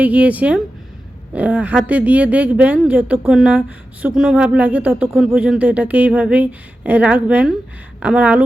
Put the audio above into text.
গিয়েছে। হাতে দিয়ে দেখবেন, যতক্ষণ না শুকনো ভাব লাগে ততক্ষণ পর্যন্ত এটাকে এইভাবেই রাখবেন। আমার আলু।